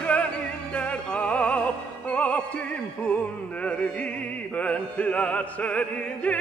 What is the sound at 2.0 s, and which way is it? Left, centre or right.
Opera, left.